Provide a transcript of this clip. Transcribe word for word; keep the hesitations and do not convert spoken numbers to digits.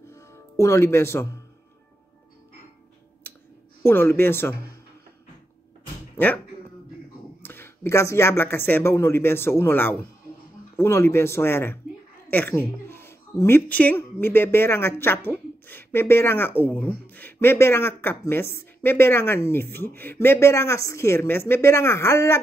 Uno libenso. Uno libenso. Ja? Because ya blaka sembe uno libenso, uno lau. Uno libenso era. Echt niet. Mi pching, mi bebera nga chapu, me bera nga ouru, me bera nga kapmes, me bera nga nifi, me bera nga scheermes, me bera nga hala.